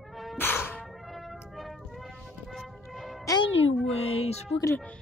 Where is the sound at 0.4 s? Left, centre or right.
Left.